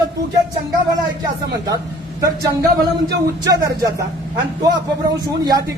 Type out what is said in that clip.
तू क्या चंगा भला आहे की असं म्हणतात, तर चंगा भला म्हणजे उच्च दर्जाचा आणि तो अपभ्रंश होऊन या ठिकाणी.